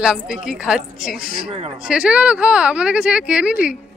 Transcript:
তুই কি খাচ্ছিস? শেষ হয়ে গেল খাওয়া, আমাদেরকে ছেড়ে খেয়ে নিলি।